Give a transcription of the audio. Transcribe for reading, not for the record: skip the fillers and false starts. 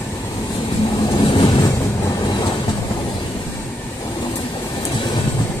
(no speech)